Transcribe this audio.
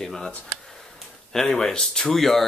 Minutes. Anyways, 2 yards.